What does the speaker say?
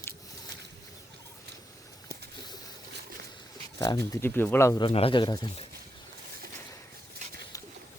திருப்பி எவ்வளோ தூரம் நடக்க கிடக்கு.